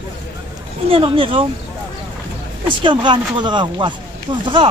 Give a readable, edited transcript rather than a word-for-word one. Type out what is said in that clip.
Inna-aneɣ nniɣ-awem, is kan mɣar-nni tuɣa ɣa hwat. Dɣa.